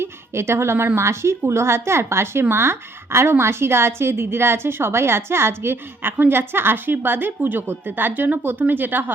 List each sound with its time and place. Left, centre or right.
0.0 s speech: right